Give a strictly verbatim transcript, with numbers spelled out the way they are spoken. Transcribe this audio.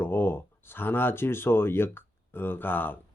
산화질소가.